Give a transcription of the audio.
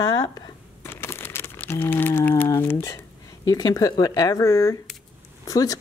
Up, and you can put whatever food